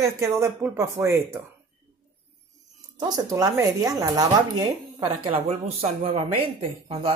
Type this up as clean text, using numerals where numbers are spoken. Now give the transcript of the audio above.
Que quedó de pulpa fue esto. Entonces tú la medias, la lavas bien para que la vuelva a usar nuevamente. Cuando